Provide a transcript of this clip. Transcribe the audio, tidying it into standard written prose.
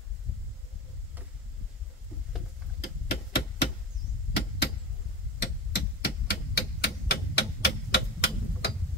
(no speech)